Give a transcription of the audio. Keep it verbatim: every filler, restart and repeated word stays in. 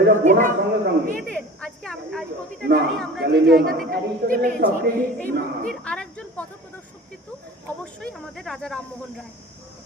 বোনার সঙ্গে সঙ্গে মেয়েদের আজকে আম- আজ প্রতিটা নারী আমরা যে জায়গা থেকে মুক্তি পেয়েছি, এই মুক্তির আরেকজন পথপ্রদর্শক কিন্তু অবশ্যই আমাদের রাজা রামমোহন রায়।